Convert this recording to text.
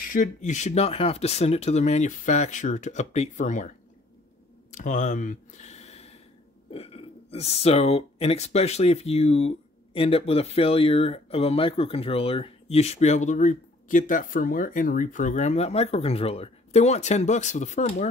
You should not have to send it to the manufacturer to update firmware. And especially if you end up with a failure of a microcontroller, you should be able to get that firmware and reprogram that microcontroller. If they want 10 bucks for the firmware,